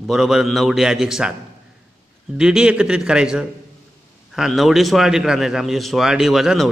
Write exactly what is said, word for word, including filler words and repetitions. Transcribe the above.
बरोबर नऊ डी अधिक सात. डी डी एकत्रित करायचं. हां, नऊ डी सोळा डीकडे आणायचा, म्हणजे सोळा डी वजा नऊ.